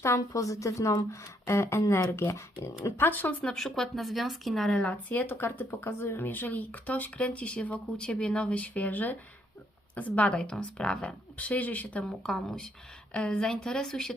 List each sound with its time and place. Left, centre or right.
0.0 s speech: left
1.5 s speech: left
2.3 s speech: left
3.0 s speech: left
3.4 s speech: centre
4.7 s a woman's voice: left
11.3 s speech: left
12.0 s a woman's voice: centre